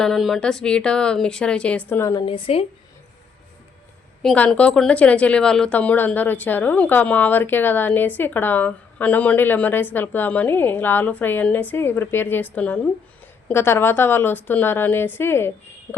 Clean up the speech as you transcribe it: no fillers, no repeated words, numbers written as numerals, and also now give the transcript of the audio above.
అనమాట sweet mixture అవి చేస్తున్నాను అనేసి. ఇంకా అనుకోకుండా చిన్న చెల్లి వాళ్ళు, తమ్ముడు అందరు వచ్చారు. ఇంకా మా వరకే కదా అనేసి ఇక్కడ అన్నం వండి లెమన్ రైస్ కలుపుదామని ఆలు ఫ్రై అనేసి ప్రిపేర్ చేస్తున్నాను. ఇంకా తర్వాత వాళ్ళు వస్తున్నారు అనేసి ఇంకా.